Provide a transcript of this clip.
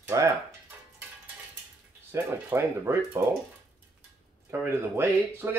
Wow. Certainly cleaned the root ball. Got rid of the weeds. Look